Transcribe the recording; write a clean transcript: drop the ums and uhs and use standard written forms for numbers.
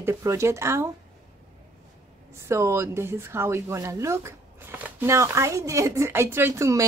The project out. So this is how it's gonna look. Now I tried to